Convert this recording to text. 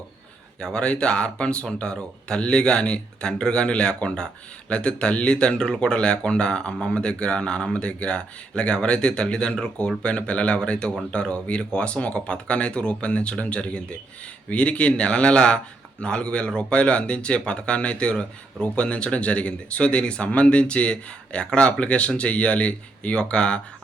ఎవరైతే ఆర్ఫన్స్ ఉంటారో, తల్లి కానీ తండ్రి కానీ లేకుండా, లేకపోతే తల్లి తండ్రులు కూడా లేకుండా అమ్మమ్మ దగ్గర, నానమ్మ దగ్గర, ఇలాగ ఎవరైతే తల్లిదండ్రులు కోల్పోయిన పిల్లలు ఎవరైతే ఉంటారో వీరి కోసం ఒక పథకాన్ని అయితే రూపొందించడం జరిగింది. వీరికి నెల నెల 4,000 రూపాయలు అందించే పథకాన్ని అయితే రూపొందించడం జరిగింది. సో దీనికి సంబంధించి ఎక్కడ అప్లికేషన్ చెయ్యాలి, ఈ యొక్క